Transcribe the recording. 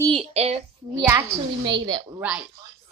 See if we actually made it right.